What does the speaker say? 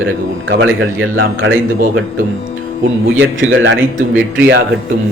பிறகு உன் கவலைகள் எல்லாம் களைந்து போகட்டும். உன் முயற்சிகள் அனைத்தும் வெற்றியாகட்டும்.